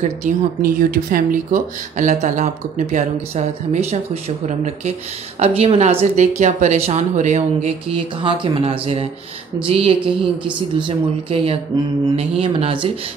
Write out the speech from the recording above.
करती हूँ अपनी यूट्यूब फैमिली को। अल्लाह ताला आपको अपने प्यारों के साथ हमेशा खुश खुर्रम रखे। अब ये मनाज़िर देख के आप परेशान हो रहे होंगे कि ये कहाँ के मनाज़िर हैं। जी, ये कहीं किसी दूसरे मुल्क के या नहीं है मनाज़िर।